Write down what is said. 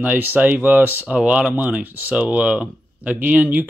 They save us a lot of money. So again, you